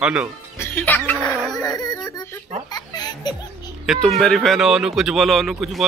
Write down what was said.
अनु, ये तुम मेरी फैन हो। अनु कुछ बोलो, अनु कुछ बोलो।